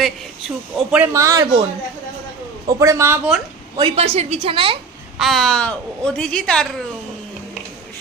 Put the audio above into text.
সুখ। ওপরে মা আর বোন, ওপরে মা বোন, ওই পাশের বিছানায় অভিজিৎ আর।